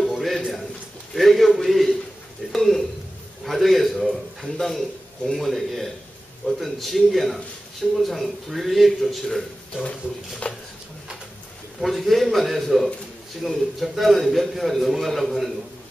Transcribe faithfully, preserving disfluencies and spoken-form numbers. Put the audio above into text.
고려에 대한 외교부의 과정에서 담당 공무원에게 어떤 징계나 신분상 불이익 조치를 보직 해임만 해서 지금 적당한 면피가지고 넘어가려고 하는.